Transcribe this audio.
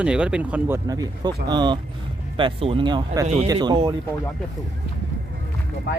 ส่วนใหญ่ก็จะเป็น Converse นะพี่ พวก80อย่างเงี้ย80 70 Repro ย้อน70ตัวป้าย